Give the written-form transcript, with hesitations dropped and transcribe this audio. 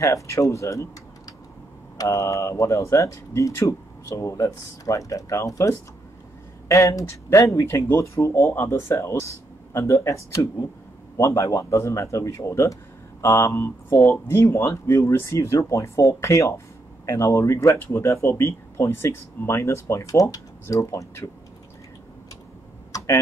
Have chosen, what else that? D2. So let's write that down first. And then we can go through all other cells under S2 one by one, doesn't matter which order. For D1, we'll receive 0.4 payoff, and our regret will therefore be 0.6 minus 0.4, 0.2.